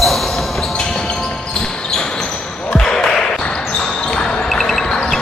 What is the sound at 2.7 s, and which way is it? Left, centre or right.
Basketball bounce, centre.